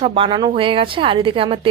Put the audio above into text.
সব বানানো হয়ে গেছে। আর এদিকে আমার